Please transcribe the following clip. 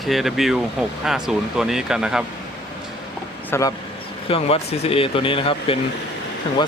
KW 650 ตัวนี้กันนะครับ สำหรับเครื่องวัด CCA ตัวนี้นะครับ เป็นเครื่องวัด